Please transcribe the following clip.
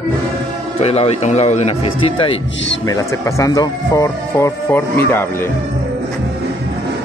Estoy a un lado de una fiestita y me la estoy pasando formidable.